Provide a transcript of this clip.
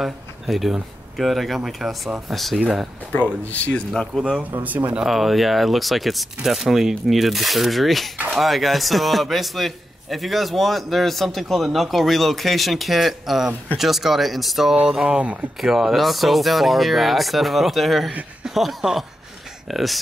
How you doing? Good, I got my cast off. I see that. Bro, did you see his knuckle though? You want to see my knuckle? Oh yeah, it looks like it's definitely needed the surgery. All right guys, so basically, if you guys want, there's something called a knuckle relocation kit. Just got it installed. Oh my god, that's so far back, down here instead of up there. That's